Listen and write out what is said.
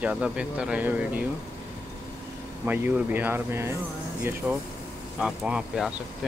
ज़्यादा बेहतर है वीडियो। मयूर विहार में है ये शॉप, आप वहाँ पे आ सकते हैं।